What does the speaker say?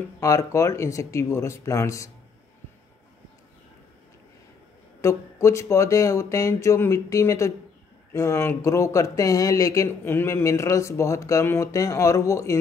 Are called insectivorous plants. तो कुछ पौधे होते हैं जो मिट्टी में तो ग्रो करते हैं लेकिन उनमें मिनरल्स बहुत कम होते हैं और वो